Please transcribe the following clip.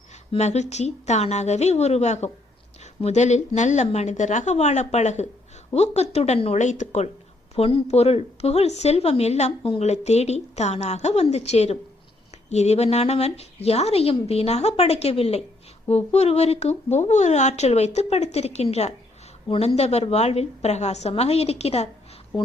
மகிழ்ச்சி தானாகவே உருவாகும். முதலில் நல்ல மனிதராக வாழ பழகு. ஊக்கத்துடன் உழைத்துக்கொள். பொன், பொருள், புகழ், செல்வம் எல்லாம் உங்களை தேடி தானாக வந்து சேரும். இறைவனானவன் யாரையும் வீணாக படைக்கவில்லை. ஒவ்வொருவருக்கும் ஒவ்வொரு ஆற்றல் வைத்து படைத்திருக்கின்றார். உணர்ந்தவர் வாழ்வில் பிரகாசமாக இருக்கிறார்.